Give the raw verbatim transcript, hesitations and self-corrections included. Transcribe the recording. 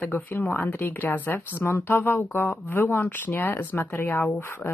Tego filmu, Andrzej Griazew, zmontował go wyłącznie z materiałów.